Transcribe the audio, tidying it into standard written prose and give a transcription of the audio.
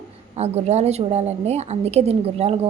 ఆ గుర్రాలు చూడాలండి. అందుకే దీన్ని గుర్రాల.